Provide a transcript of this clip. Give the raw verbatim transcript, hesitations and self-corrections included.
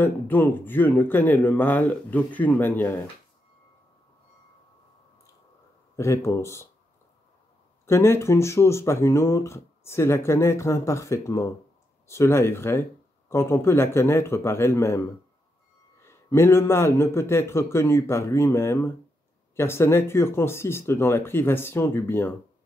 Donc Dieu ne connaît le mal d'aucune manière. Réponse. Connaître une chose par une autre, c'est la connaître imparfaitement. Cela est vrai quand on peut la connaître par elle-même. Mais le mal ne peut être connu par lui-même, car sa nature consiste dans la privation du bien.